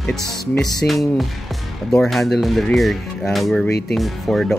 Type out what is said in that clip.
It's missing a door handle on the rear. We're waiting for the